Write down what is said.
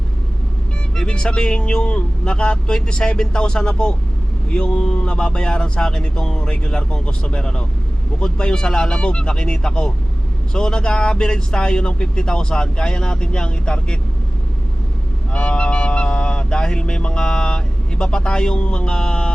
Ibig sabihin yung naka 27,000 na po yung nababayaran sa akin itong regular kong customer, ano. Bukod pa yung sa Lalamove na kinita ko. So nag-average tayo ng 50,000, kaya natin yang i-target. Dahil may mga iba pa tayong mga